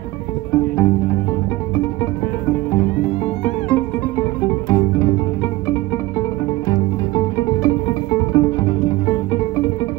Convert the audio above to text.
(no speech)